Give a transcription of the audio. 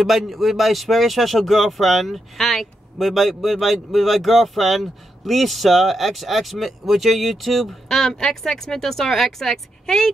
With my very special girlfriend. Hi. With my girlfriend Lisa XX. What's your YouTube? XX Mythosaur XX. Hey.